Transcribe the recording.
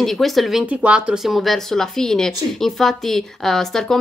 Quindi questo è il 24, siamo verso la fine. Sì. Infatti Star.